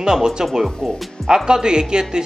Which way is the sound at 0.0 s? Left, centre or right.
Right.